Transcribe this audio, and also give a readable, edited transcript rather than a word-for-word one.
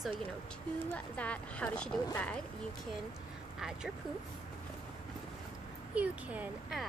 So, you know, to that How Does She Do It bag, you can add your pouf. You can add